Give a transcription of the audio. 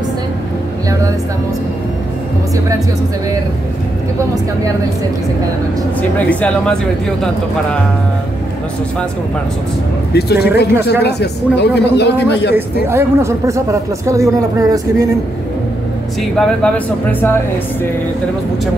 Guste. Y la verdad estamos como siempre ansiosos de ver qué podemos cambiar del setlist de cada noche. Siempre que sea lo más divertido tanto para nuestros fans como para nosotros. Listo, chicos, muchas gracias. La última ya. ¿Hay alguna sorpresa para Tlaxcala? Digo, no es la primera vez que vienen. Sí, va a haber sorpresa. Tenemos mucha